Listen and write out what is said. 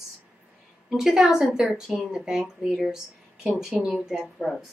In 2013, the bank leaders continued that growth.